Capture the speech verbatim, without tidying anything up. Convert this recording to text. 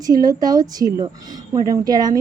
ছিল, তাও ছিল মোটামুটি। আর আমি।